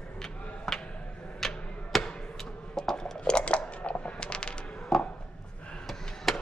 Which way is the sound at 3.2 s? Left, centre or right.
Left.